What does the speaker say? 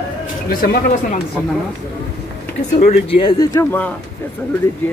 لسه ما خلصنا من عند السنان. كسروا لي الجهاز يا جماعة، كسروا لي الجهاز.